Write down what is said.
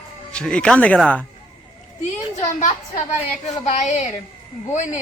এই কান্দে কেরা? তিনজন বাচ্চা, আবার একটা হলো বাইয়ের বইনে।